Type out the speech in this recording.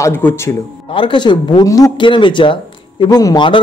কাজ করছিল। তার কাছে বন্দুক কেনা বেচা এবং মার্ডার।